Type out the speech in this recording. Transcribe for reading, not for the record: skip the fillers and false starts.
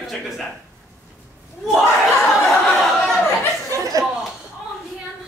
Check this out. What? Oh man.